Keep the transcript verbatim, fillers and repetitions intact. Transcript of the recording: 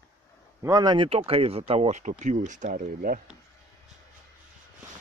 Но она не только из-за того, что пилы старые, да.